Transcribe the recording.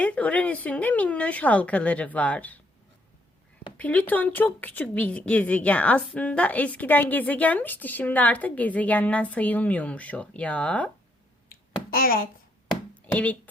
Uranüs'ün de minnoş halkaları var. Plüton çok küçük bir gezegen. Aslında eskiden gezegenmişti. Şimdi artık gezegenden sayılmıyormuş o. Ya. Evet. Evet.